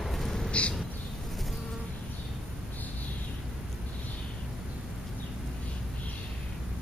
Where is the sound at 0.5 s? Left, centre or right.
Left.